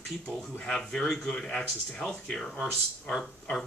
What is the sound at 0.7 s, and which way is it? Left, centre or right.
Speech, centre.